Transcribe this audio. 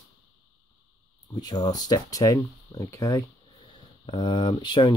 which are step 10. Okay, shown.